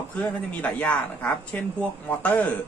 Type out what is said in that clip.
เคลื่อนก็จะมีหลายอย่างนะครับ เช่นพวกมอเตอร์